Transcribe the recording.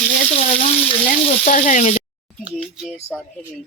এত বড় লেঙ্গুর তরকারি। যে স্যার।